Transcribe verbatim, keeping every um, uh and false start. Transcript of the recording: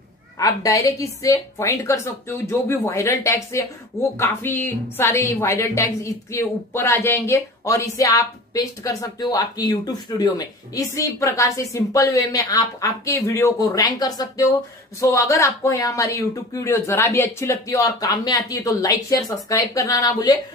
आप डायरेक्ट इससे फाइंड कर सकते हो। जो भी वायरल टैग्स है वो काफी सारे वायरल टैग्स इसके ऊपर आ जाएंगे और इसे आप पेस्ट कर सकते हो आपकी यूट्यूब स्टूडियो में। इसी प्रकार से सिंपल वे में आप आपके वीडियो को रैंक कर सकते हो। सो, अगर आपको यहाँ हमारी यूट्यूब की वीडियो जरा भी अच्छी लगती है और काम में आती है तो like share subscribe करना ना भूले।